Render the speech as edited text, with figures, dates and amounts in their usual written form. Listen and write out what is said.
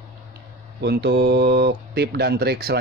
Untuk tip dan trik selanjutnya.